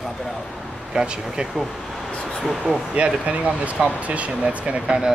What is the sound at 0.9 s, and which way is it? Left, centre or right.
Speech, centre.